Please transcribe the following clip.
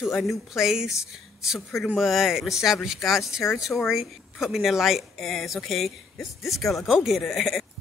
To a new place to pretty much establish God's territory, put me in the light as, okay, this girl a go-getter.